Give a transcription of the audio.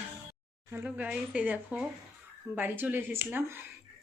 Hello guys, এই দেখো বাড়ি চলে এসেছিলাম।